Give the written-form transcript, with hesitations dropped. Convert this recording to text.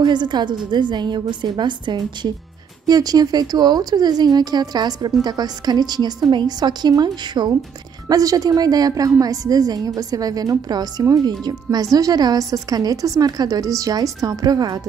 O resultado do desenho eu gostei bastante. E eu tinha feito outro desenho aqui atrás pra pintar com as canetinhas também, só que manchou. Mas eu já tenho uma ideia pra arrumar esse desenho, você vai ver no próximo vídeo. Mas no geral, essas canetas marcadores já estão aprovadas.